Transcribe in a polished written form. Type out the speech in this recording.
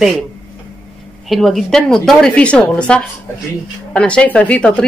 حلوة جدا، والظهر فيه شغل صح؟ أكيد. أنا شايفه فيه تطريز.